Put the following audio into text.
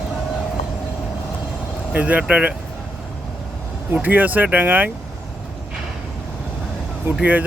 এই যে একটা উঠি আছে ডাঙায়, উঠিয়ে।